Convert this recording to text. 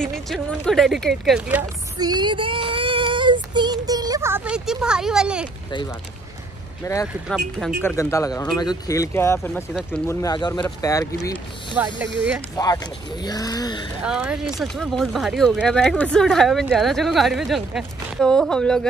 चुनमुन को डेडिकेट कर दिया सीधे तीन तीन लिफाफे इतनी भारी वाले। सही बात है। मेरा यार कितना भयंकर गंदा लग रहा हूँ ना मैं, जो खेल के आया फिर मैं सीधा चुनमुन में आ गया और मेरे पैर की भी वाट लगी हुई है। वाट लगी हुई है। और ये सच में बहुत भारी हो गया बैग, मुझसे उठाया भी नहीं जा रहा। चलो गाड़ी में चलते हैं। तो हम लोग।